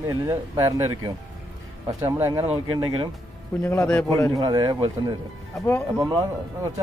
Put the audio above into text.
മെയിലിന് parent ആയിരിക്കും. പക്ഷെ നമ്മൾ എങ്ങനെ നോക്കിയിട്ടുണ്ടെങ്കിലും കുഞ്ഞുങ്ങൾ അതേപോലെ തന്നെ വരും. അപ്പോൾ നമ്മൾ കുറച്ച്.